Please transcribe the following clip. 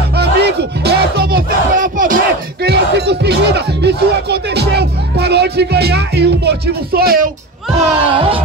Amigo, é só você parar pra ver. Ganhou 5 seguidas, isso aconteceu. Parou de ganhar e o motivo sou eu.